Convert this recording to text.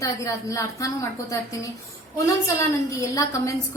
ಇದ್ದೀರಾ, ಅದನ್ನೆಲ್ಲ ಅರ್ಥನೂ ಮಾಡ್ಕೋತಾ ಇರ್ತೀನಿ. ಒಂದೊಂದ್ಸಲ ನನ್ಗೆ ಎಲ್ಲಾ ಕಮೆಂಟ್ಸ್.